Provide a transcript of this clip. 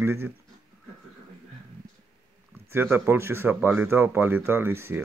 Выглядит. Где-то полчаса полетал, полетал и сел.